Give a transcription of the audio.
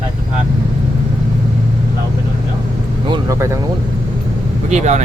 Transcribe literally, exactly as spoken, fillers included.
ใต้สะพาน เราไปนู่นแล้ว นู่นเราไปทางนู้น เมื่อกี้ไปเอาไหน